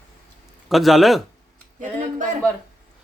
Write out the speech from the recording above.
कसं झालं? एक नंबर.